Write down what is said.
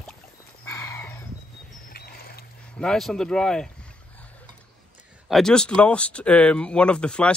Nice on the dry. I just lost one of the fly.